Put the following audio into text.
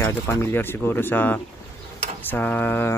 Masyado familiar siguro sa.